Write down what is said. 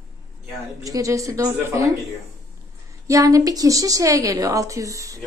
Yani Gecesi 300'e falan geliyor. Yani bir kişi şeye geliyor 600.